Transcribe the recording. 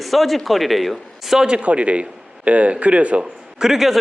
Surgical이래요. Surgical이래요. 예, 그래서 그렇게 해서.